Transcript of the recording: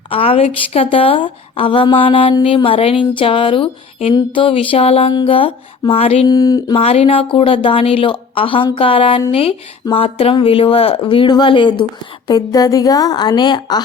ఆవశ్యకత అవమానాన్ని మరణించారు. ఎంతో విశాలంగా మారినా కూడా దానిలో అహంకారాన్ని మాత్రం విడువలేదు. పెద్దదిగా అనే.